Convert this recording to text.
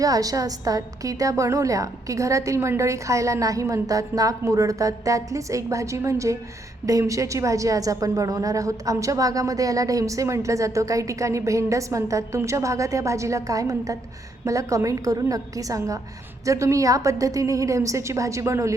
अशा असतात की त्या बनवल्या की घरातील मंडळी खायला नाही म्हणतात, नाक मुरडतात. त्यातलीच एक भाजी म्हणजे ढेमशाची भाजी आज आपण बनवणार आहोत. आमच्या भागामध्ये याला ढेमसे म्हटलं जातं, काही ठिकाणी भेंडस म्हणतात. तुमच्या भागात या भाजीला काय म्हणतात मला कमेंट करून नक्की सांगा. जर तुम्ही या पद्धतीने ही ढेमसेची भाजी बनवली.